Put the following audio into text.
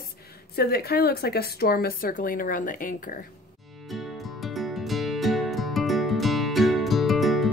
So that it kind of looks like a storm is circling around the anchor.